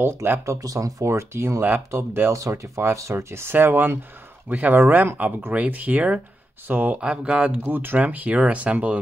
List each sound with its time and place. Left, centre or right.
0.0 s speech: right
0.6 s speech: right
1.0 s speech: right
2.4 s speech: right
4.5 s speech: right
7.0 s speech: centre
7.6 s speech: right
8.0 s speech: right